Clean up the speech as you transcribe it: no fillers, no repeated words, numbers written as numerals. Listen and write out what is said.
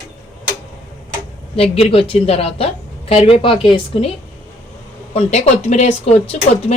దగ్గరికి వచ్చిన తర్వాత కరివేపాకు వేసుకుని ఉంటే కొత్తిమీర వేసుకోవచ్చు. కొత్తిమీర.